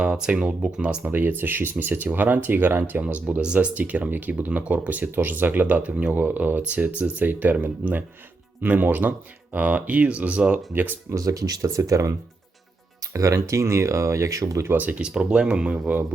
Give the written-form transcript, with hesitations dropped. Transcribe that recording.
Цей ноутбук у нас надається 6 місяців гарантії. Гарантія у нас буде за стікером, який буде на корпусі, тож заглядати в нього цей термін не можна. І як закінчиться цей термін гарантійний, якщо будуть у вас якісь проблеми, ми